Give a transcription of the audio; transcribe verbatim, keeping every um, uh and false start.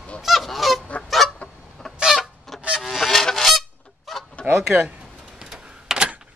Okay.